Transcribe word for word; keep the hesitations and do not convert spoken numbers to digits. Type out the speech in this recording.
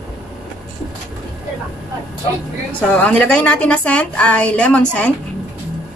So, ang nilagay natin na scent ay lemon scent.